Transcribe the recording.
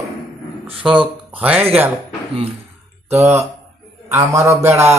শোক হয়ে গেল। তো আমারও বেড়া।